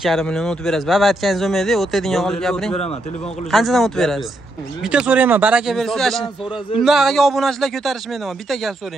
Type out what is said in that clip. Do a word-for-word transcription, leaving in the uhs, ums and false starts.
Ikki yarim million o'tib berasiz. Baba aytganingiz bo'lmaydi, o'tadigan olib gapiring. Beraman, telefon qilib. Qanchadan o'tib berasiz? Bitta so'rayman, baraka bersa, Insof bilan so'rasangiz. Undag'iga obunachilar ko'tarishmaydi, bitta gap so'rayman.